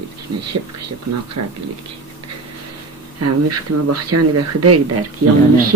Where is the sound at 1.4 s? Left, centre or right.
Right.